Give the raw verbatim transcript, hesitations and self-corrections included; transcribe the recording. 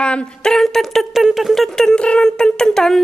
Tan, tan, tan, tan, tan, tan, tan, tan, tan, tan.